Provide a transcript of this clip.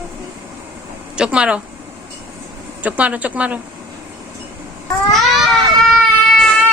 চোখ মারো, চোখ মারো, চোখ মারো।